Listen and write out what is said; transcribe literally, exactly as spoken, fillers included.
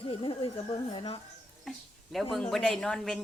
ที่แม่อุ้ยก็เบิ่งแหล้วเนาะ แล้วเบิ่งบ่ได้นอนเว้น